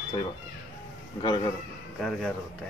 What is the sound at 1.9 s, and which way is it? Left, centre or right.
Speech, centre.